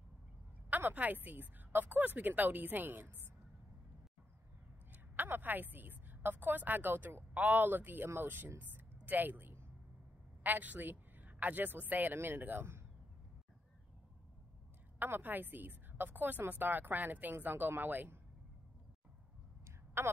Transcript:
I'm a Pisces. Of course we can throw these hands. I'm a Pisces. Of course I go through all of the emotions daily. Actually, I just was sad a minute ago. I'm a Pisces. Of course I'm going to start crying if things don't go my way. I'm a